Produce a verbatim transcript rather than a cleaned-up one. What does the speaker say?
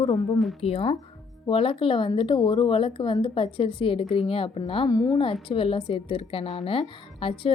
ரொம்ப முக்கியம். உலக்கில் வந்துட்டு ஒரு உலக்கு வந்து பச்சரிசி எடுக்கிறீங்க அப்படின்னா மூணு அச்சு வெல்லம் சேர்த்துருக்கேன் நான். அச்சு.